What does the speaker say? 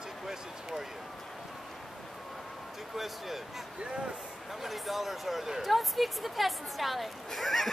Two questions for you. Two questions. Yes. How many dollars are there? Don't speak to the peasants, darling.